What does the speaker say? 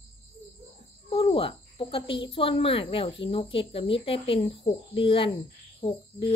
บ่รู้อะ ปกติส่วนมากแล้วที่นกเฮ็ดก็มีแต่เป็น 6 เดือน 6 เดื